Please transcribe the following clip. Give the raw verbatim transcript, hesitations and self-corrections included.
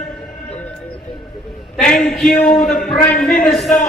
Thank you, the Prime Minister.